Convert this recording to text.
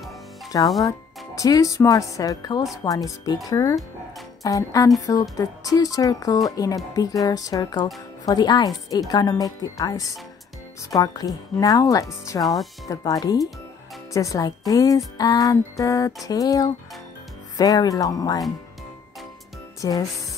Draw two small circles, one is bigger, and envelope the two circles in a bigger circle for the eyes. It's gonna make the eyes sparkly. Now let's draw the body, just like this, and the tail, very long one, just